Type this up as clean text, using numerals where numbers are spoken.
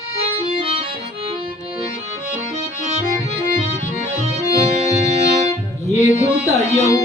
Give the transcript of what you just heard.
ఎదుట.